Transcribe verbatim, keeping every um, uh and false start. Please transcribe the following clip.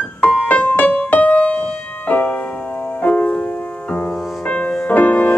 (no speech)